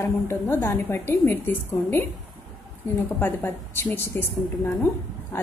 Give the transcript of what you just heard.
ఉంటుందో దాన్ని బట్టి మీరు తీసుకోండి. నేను ఒక 10 పచ్చిమిర్చి తీసుకుంటున్నాను.